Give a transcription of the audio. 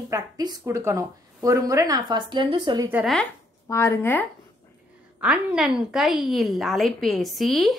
Practice கொடுக்கணும். ஒரு முறை நான் ஃபர்ஸ்ட்லேருந்து சொல்லித்தரேன் பாருங்க. அண்ணன் கையில் அலைபேசி.